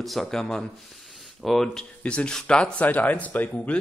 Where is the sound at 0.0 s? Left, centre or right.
Centre; by 3.8 s left.